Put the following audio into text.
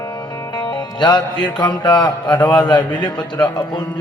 જા તીરખામટા કાઢવા જાય, બીલીપત્ર અપુંજ.